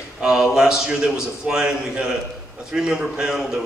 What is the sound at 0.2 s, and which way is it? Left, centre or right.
A man's voice, centre.